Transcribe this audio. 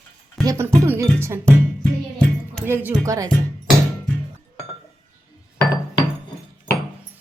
हे पण कुठून घ्यायचं छान एक जीव करायचा.